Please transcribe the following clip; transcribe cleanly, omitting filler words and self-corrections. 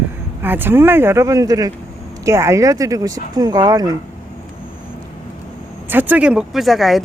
아, 정말 여러분들께 알려드리고 싶은 건 저쪽에 목부자가.